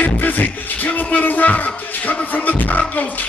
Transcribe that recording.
Get busy, kill 'em with a rhyme. Coming from the Congos.